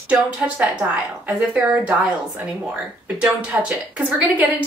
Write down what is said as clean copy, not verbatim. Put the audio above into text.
Don't touch that dial, as if there are dials anymore, but don't touch it, because we're gonna get into